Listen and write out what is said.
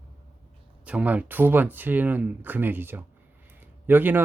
정말 두 번 치는 금액이죠. 여기는.